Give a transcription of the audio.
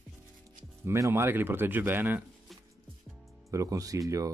Meno male che li protegge bene, ve lo consiglio.